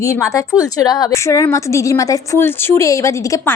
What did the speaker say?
দিদির মাথায় ফুল ছোড়া হবে। ছোড়ার মতো দিদির মাথায় ফুল ছুঁড়ে এবার দিদিকে।